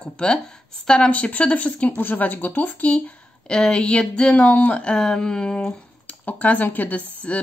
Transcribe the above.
Zakupy. Staram się przede wszystkim używać gotówki. Jedyną okazją, kiedy